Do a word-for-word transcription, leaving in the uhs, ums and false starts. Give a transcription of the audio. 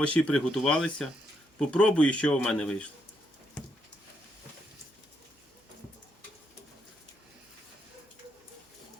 Лаваші приготувалися. Попробую, що у мене вийшло.